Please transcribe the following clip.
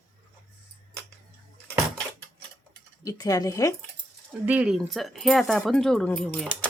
इथे आले हे 1.5 इंच. हे आता आपण जोडून घेऊया.